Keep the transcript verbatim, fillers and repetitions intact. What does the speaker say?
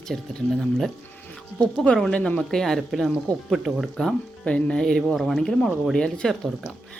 ചേർത്തിട്ടുണ്ട് നമ്മൾ. ഉപ്പ് ഉപ്പ് കുറവുണ്ടെങ്കിൽ നമുക്ക് അരപ്പിൽ നമുക്ക് ഉപ്പിട്ട് കൊടുക്കാം. പിന്നെ എരിവ് കുറവാണെങ്കിൽ മുളക് പൊടി അതിൽ ചേർത്ത് കൊടുക്കാം.